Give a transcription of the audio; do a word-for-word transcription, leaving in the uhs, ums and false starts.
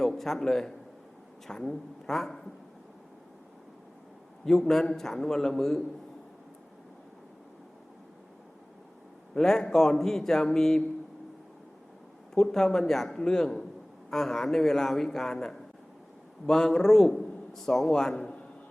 กชัดเลย ฉันพระ ยุคนั้นฉันวันละมื้อ และก่อนที่จะมี พุทธบัญญัติเรื่องอาหารในเวลาวิกาลน่ะ บางรูปสองวัน